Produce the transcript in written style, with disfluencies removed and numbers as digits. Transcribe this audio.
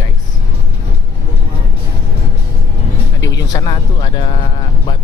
Guys. Nah, di ujung sana tuh ada batu.